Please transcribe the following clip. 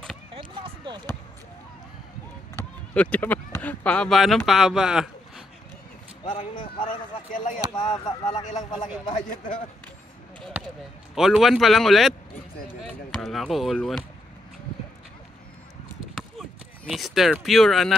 Sagad mo na kasi 12. Pahaba ng pahaba ah. Parang sasakyan lang yan. Malaki lang palaki budget. All one pa lang ulit? 8-7. Kala ko all one. Mr. Pure.